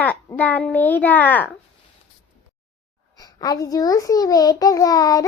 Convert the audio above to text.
దాని మీద. అది చూసి వేటగాడు.